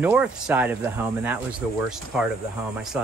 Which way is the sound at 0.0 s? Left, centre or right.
Centre.